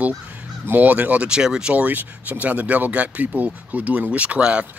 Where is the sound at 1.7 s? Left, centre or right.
Right.